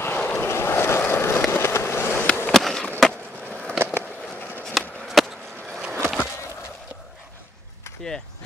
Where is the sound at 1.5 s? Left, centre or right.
Left.